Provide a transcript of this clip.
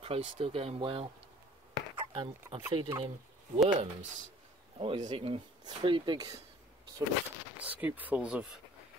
Crow's still going well, and I'm feeding him worms. Oh, he's eaten three big sort of scoopfuls of